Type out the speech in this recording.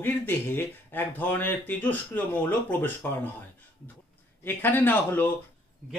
রোগীর দেহে এক ধরনের তেজস্ক্রিয় মৌল প্রবেশ করানো হয়। এখানে নেওয়া হলো।